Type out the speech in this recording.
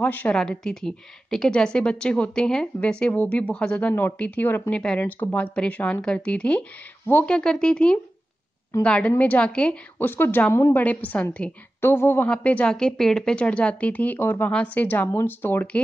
बहुत शरारती थी, ठीक है। जैसे बच्चे होते हैं वैसे वो भी बहुत ज़्यादा नॉटी थी और अपने पेरेंट्स को बहुत परेशान करती थी। वो क्या करती थी, गार्डन में जाके उसको जामुन बड़े पसंद थे, तो वो वहाँ पे जाके पेड़ पे चढ़ जाती थी और वहाँ से जामुन तोड़ के।